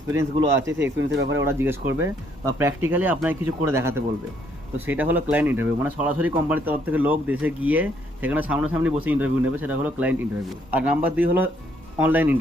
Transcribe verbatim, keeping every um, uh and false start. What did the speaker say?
এক্সপিরিয়েন্সগুলো আছে, সেই এক্সপিরিয়েন্সের ব্যাপারে ওরা জিজ্ঞেস করবে বা প্র্যাকটিক্যালি আপনাকে কিছু করে দেখাতে বলবে। তো সেটা হলো ক্লায়েন্ট ইন্টারভিউ, মানে সরাসরি কোম্পানির তরফ থেকে লোক দেশে গিয়ে সেখানে সামনাসামনি বসে ইন্টারভিউ নেবে, সেটা হলো ক্লায়েন্ট ইন্টারভিউ। আর নাম্বার দুই হলো অনলাইন।